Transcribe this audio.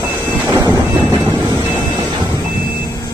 (no speech)